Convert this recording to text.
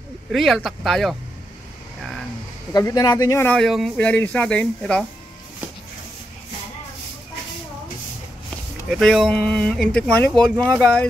Real talk tayo. Yan. Ikabit na natin yung, ano, yung pinalinis natin. Ito. Ito yung intake manifold mga guys.